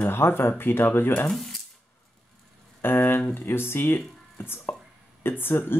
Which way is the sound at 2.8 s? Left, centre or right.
Left.